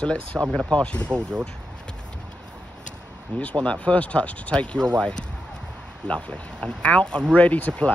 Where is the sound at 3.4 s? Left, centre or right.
Centre.